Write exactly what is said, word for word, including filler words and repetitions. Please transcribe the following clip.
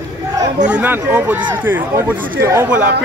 Ñu ngi naan on veut discuter, on veut discuter, on veut la paix.